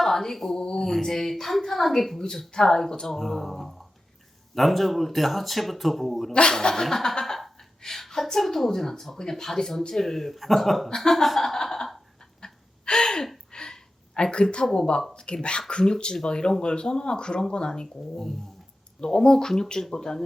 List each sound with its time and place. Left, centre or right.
0.0 s a sound: centre
0.6 s speech: centre
0.9 s speech: centre
6.5 s speech: centre
6.8 s a sound: centre
7.8 s speech: centre
10.8 s speech: centre
12.4 s gasp: centre
13.5 s a sound: centre
14.2 s speech: left
18.9 s speech: centre